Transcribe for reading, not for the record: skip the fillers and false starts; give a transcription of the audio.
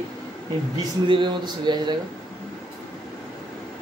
বিষ্ণুদেবের মতো শুয়ে আছে দেখো।